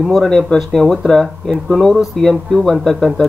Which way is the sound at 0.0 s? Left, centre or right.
Centre.